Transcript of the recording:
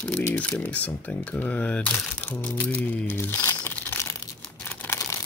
Please give me something good. Please.